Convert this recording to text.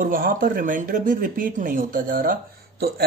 और वहां पर रिमाइंडर भी रिपीट नहीं होता जा रहा। तो।